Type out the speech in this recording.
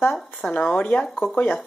zanahoria, coco y azúcar.